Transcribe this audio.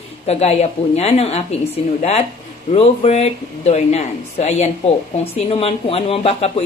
Kagaya po niya ng aking isinulat, Robert Dornan. So ayan po, kung sino man, kung ano man baka po.